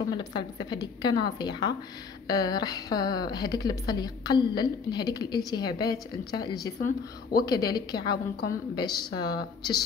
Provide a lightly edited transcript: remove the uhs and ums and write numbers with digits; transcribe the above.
من البصل بزاف، هذيك كنصيحه. راح هذاك البصل يقلل من هذيك الالتهابات نتاع الجسم، وكذلك يعاونكم باش.